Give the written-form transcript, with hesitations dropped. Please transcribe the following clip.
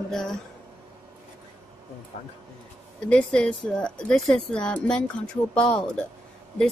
This is the main control board.